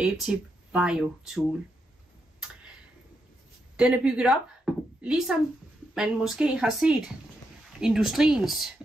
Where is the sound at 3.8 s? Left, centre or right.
Centre.